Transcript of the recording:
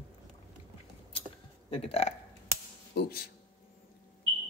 Look at that. Oops.